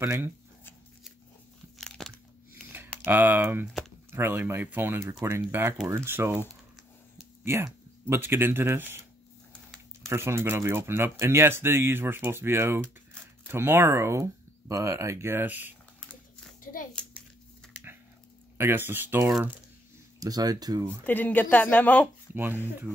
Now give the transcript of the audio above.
Opening. Apparently my phone is recording backwards, so yeah, let's get into this. First one I'm going to be opening up. And yes, these were supposed to be out tomorrow, but I guess today. I guess the store decided to... They didn't get that memo. 1, 2,